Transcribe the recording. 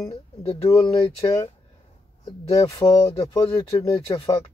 The dual nature, therefore the positive nature factor.